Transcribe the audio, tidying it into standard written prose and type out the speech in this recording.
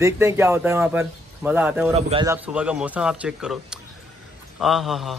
देखते हैं क्या होता है वहाँ पर, मज़ा आता है। और अब गाइस आप सुबह का मौसम आप चेक करो, हाँ हाँ हाँ।